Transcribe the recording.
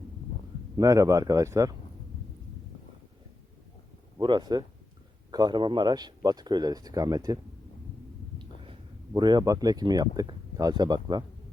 Merhaba arkadaşlar. Burası Kahramanmaraş Batıköyler istikameti. Buraya bakla ekimi yaptık. Taze bakla.